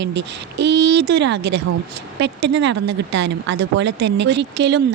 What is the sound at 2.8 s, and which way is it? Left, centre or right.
Speech, right.